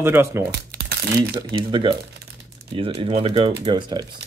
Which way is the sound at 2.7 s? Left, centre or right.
Right.